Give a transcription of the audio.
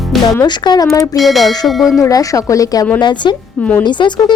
নমস্কার আমার প্রিয় দর্শক বন্ধুরা, সকলে কেমন আছেন? মনীষাস কুকিং।